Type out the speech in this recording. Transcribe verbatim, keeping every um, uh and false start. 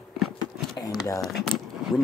And uh, when